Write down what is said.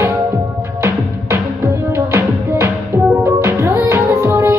El cuello rojo, rodeado de flores.